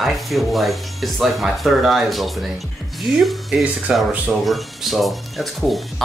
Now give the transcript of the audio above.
I feel like it's like my third eye is opening. Yep. 86 hours sober, so that's cool.